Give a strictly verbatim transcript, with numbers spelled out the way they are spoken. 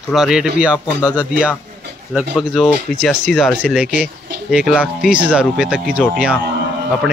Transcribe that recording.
थोड़ा रेट भी आपको अंदाज़ा दिया, लगभग जो पिचासी हज़ार से लेके एक लाख तीस हज़ार रुपये तक की झोटियाँ अपने।